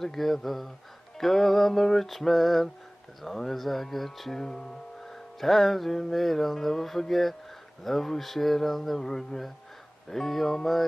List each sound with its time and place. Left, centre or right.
0.0 s mantra: centre
5.4 s mantra: centre